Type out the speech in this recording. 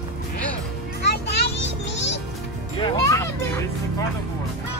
Yeah. Are that eat meat? Yeah, maybe. This is a carnivore.